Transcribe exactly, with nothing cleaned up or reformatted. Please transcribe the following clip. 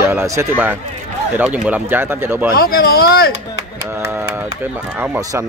Giờ là set thứ ba, thi đấu như mười lăm trái, tám trái đổ bên. À, cái áo màu xanh.